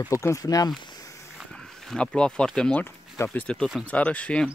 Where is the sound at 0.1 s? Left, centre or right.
Left.